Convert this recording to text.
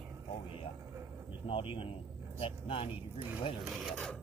Oh yeah. It's not even that 90-degree weather yet.